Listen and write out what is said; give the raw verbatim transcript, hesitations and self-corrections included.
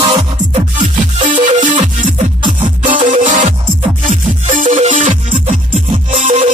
(no speech)